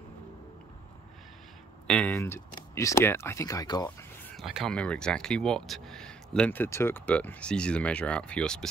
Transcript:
And you just get, I think I got, I can't remember exactly what length it took, but it's easy to measure out for your specific.